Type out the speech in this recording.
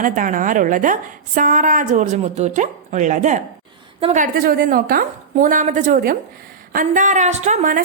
സ്ഥാനത്താണ് ആരുള്ളത്? Sarah George Muthoot ഉള്ളത്. നമുക്ക് അടുത്ത ചോദ്യം നോക്കാം. മൂന്നാമത്തെ ചോദ്യം, അന്താരാഷ്ട്ര